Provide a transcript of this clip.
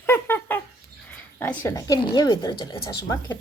আর সোনাকে নিয়ে ভেতরে চলে গেছে। মা।